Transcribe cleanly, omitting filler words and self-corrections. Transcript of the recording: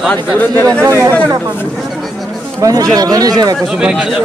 బంద్ చేసారా? బంద్ చేసారా? కొంచెం.